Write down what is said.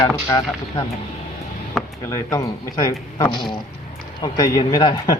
ลูกค้าทุกท่าน ก็เลยต้องไม่ใช่ต้องโห ต้องใจเย็นไม่ได้